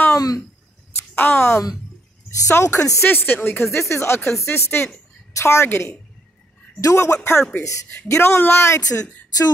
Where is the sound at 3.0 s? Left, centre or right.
Left.